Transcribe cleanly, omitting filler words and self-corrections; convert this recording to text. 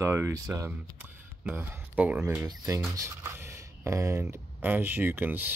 Those bolt remover things, and as you can